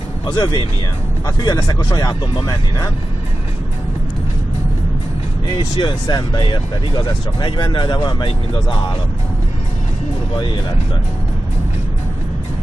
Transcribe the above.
Az övém ilyen. Hát hülye leszek a sajátomba menni, nem? És jön szembe, érted? Igaz, ez csak 40-nel, de valamelyik, mint az állat. Kurva életben.